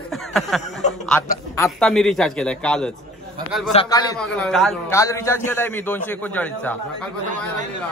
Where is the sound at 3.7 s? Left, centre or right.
Centre.